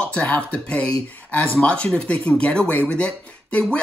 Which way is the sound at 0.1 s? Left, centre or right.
Left.